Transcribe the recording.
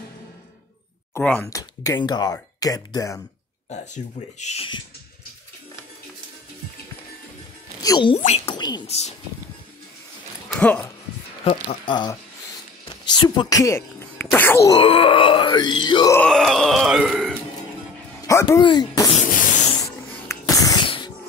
Grunt, Gengar, get them as you wish. You weaklings! Huh. Huh, Super kick! Hyper.